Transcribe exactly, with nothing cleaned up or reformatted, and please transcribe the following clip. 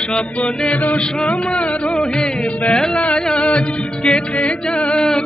স্বপ্নের সমারোহে বেলায় আজ কেটে যাক।